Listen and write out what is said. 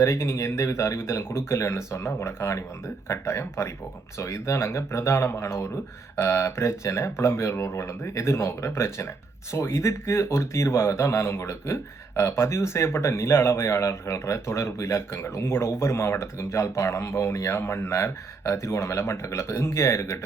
வரைக்கும் நீங்கள் எந்தவித அறிவித்தலும் கொடுக்கலன்னு சொன்னால் உங்களோட காணி வந்து கட்டாயம் பறி போகும். ஸோ இதுதான் நாங்கள் பிரதானமான ஒரு பிரச்சனை, புலம்பெயர்வோர்கள் வந்து எதிர்நோக்கிற பிரச்சனை. ஸோ இதற்கு ஒரு தீர்வாக தான் நான் உங்களுக்கு பதிவு செய்யப்பட்ட நில அளவையாளர்கள தொடர்பு இலக்கங்கள் உங்களோட ஒவ்வொரு மாவட்டத்துக்கும் யாழ்ப்பாணம், வவுனியா, மன்னார், திருகோணமலை, மட்டக்களப்பு எங்கேயா இருக்கட்டும்.